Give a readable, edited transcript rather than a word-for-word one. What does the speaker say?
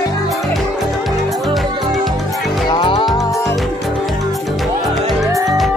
Hi.